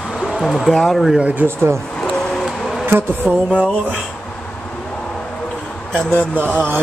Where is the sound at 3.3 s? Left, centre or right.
Right.